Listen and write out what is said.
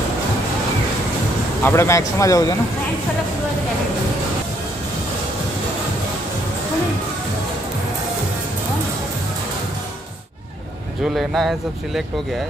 આપણે મેક્સમાં જવું છે ને? जो लेना है सब सिलेक्ट हो गया है।